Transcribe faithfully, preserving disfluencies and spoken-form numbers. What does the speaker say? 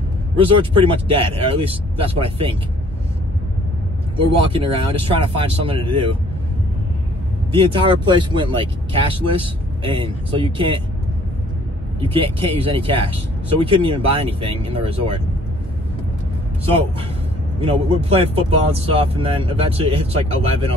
Resort's pretty much dead, or at least that's what I think. We're walking around just trying to find something to do. The entire place went like cashless, and so you can't, you can't, can't use any cash. So we couldn't even buy anything in the resort. So, you know, we're playing football and stuff, and then eventually it hits like eleven,